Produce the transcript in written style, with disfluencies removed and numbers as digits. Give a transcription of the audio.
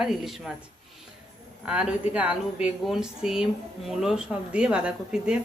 ইলিশ মাছ। আর ওইদিকে আলু, বেগুন, সিম, মূলো সব দিয়ে বাঁধাকপি দিয়ে।